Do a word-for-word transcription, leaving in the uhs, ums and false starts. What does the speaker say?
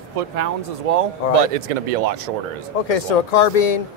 foot-pounds as well, All right. but it's gonna be a lot shorter as, as well. Okay, so a carbine.